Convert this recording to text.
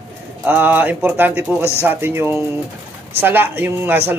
Importante po kasi sa atin yung sala, yung nasa